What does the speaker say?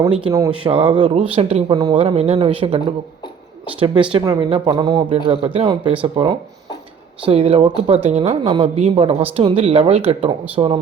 கவனிக்கணும் விஷயம், அதாவது ரூஃப் சென்டரிங் பண்ணும்போது நம்ம என்னென்ன விஷயம் step by step நம்ம என்ன பண்ணணும் அப்படின்றத பற்றி நம்ம பேச போகிறோம். ஸோ இதில் ஒர்க்கு பார்த்தீங்கன்னா நம்ம beam bottom first வந்து லெவல் கட்டுறோம். ஸோ நம்ம